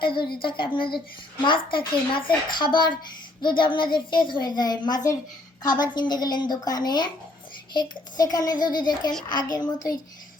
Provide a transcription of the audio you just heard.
যদি থাকে আপনাদের মাছ থাকে, মাছের খাবার যদি আপনাদের শেষ হয়ে যায়, মাছের খাবার কিনতে গেলেন দোকানে, সেখানে যদি দেখেন আগের মতোই।